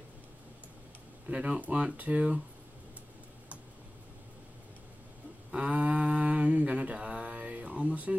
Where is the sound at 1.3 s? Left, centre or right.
Right.